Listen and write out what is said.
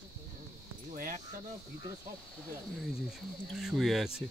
এই যে শুয়ে আছে।